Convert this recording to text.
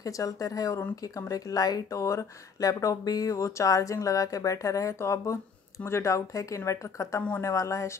चलते रहे और उनके कमरे की लाइट और लैपटॉप भी वो चार्जिंग लगा के बैठे रहे। तो अब मुझे डाउट है कि इन्वर्टर ख़त्म होने वाला है।